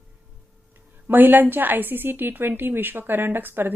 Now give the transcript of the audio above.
महिलांच्या ICC T20 विश्वकरंडक स्पर्धेत.